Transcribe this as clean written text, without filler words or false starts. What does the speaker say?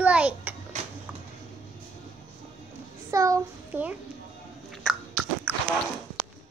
Like. So, yeah.